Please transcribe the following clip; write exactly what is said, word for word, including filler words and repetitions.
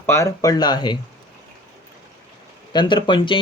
पार पडला आहे. त्यानंतर पंच्याऐंशी.